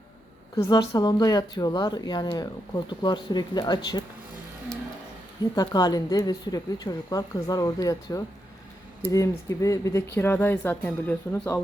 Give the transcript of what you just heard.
Kızlar salonda yatıyorlar. Yani koltuklar sürekli açık. Yatak halinde ve sürekli çocuklar, kızlar orada yatıyor. Dediğimiz gibi bir de kiradayız zaten biliyorsunuz.